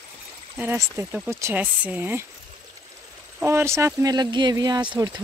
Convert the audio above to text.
रास्ते तो कुछ ऐसे हैं और साथ में लगी है भी आज थोड़ी।